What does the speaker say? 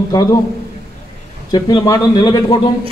కాదు, చెప్పిన మాటను నిలబెట్టుకోవటం.